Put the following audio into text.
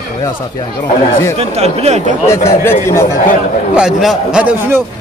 يا ça fait un grand plaisir. تاع البلاد. تاع البلاد كيما قال لكم. وعندنا هذا وشنو؟